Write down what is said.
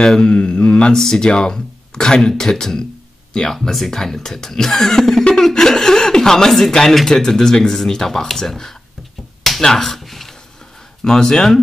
Man sieht ja keine Titten. Ja, man sieht keine Titten. Ja, man sieht keine Titten, deswegen ist es nicht ab 18. Ach. Mal sehen.